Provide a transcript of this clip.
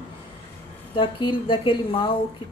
Daquele mal que